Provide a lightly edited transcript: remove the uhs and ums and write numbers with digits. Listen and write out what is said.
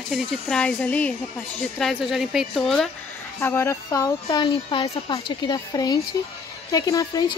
Ali de trás ali, na parte de trás eu já limpei toda. Agora falta limpar essa parte aqui da frente, que aqui na frente.